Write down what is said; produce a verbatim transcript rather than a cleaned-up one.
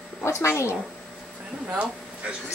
What's my name? I don't know.